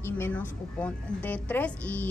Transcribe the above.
y menos cupón de 3. Y